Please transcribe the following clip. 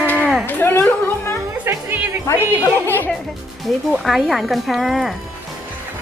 เร็วๆลุกนะเซ็กซี่เซ็กซี่ นี่ผู้อธิษฐานก่อนค่ะ